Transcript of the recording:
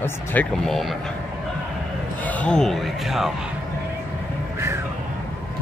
Let's take a moment. Holy cow.